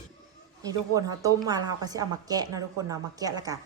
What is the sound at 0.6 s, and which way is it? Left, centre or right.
A woman's voice, centre.